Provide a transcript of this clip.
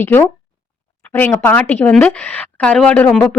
பிடிக்கும். அப்புறம் எங்கள் பாட்டிக்கு வந்து கருவாடு ரொம்ப.